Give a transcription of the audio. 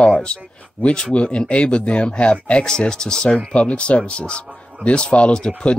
Cards, which will enable them have access to certain public services. This follows the putting